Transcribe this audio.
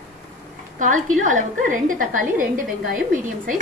1/4 kilo அளவுக்கு 2 தக்காளி, 2 வெங்காயம் மீடியம் சைஸ்.